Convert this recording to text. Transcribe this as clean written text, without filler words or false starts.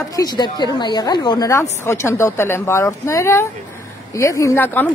Քիչ դեպքերում է եղել, որ նրանց խոչընդոտել են վարորդները եւ հիմնականում։